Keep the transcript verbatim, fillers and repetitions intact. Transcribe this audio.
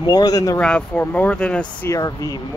More than the RAV four, more than a C R V.